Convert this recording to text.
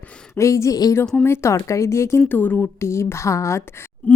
এই যে এই রকমের তরকারি দিয়ে কিন্তু রুটি, ভাত।